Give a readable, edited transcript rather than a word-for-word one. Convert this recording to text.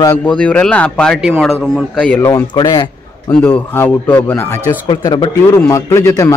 ಆಗ್ಬೋದು, ಇವರೆಲ್ಲ ಪಾರ್ಟಿ ಮಾಡೋದ್ರ ಮೂಲಕ ಎಲ್ಲೋ ಒಂದು ಕಡೆ ಒಂದು ಆ ಹುಟ್ಟುಹಬ್ಬನ ಆಚರಿಸ್ಕೊಳ್ತಾರೆ. ಬಟ್ ಇವರು ಮಕ್ಕಳ ಜೊತೆ.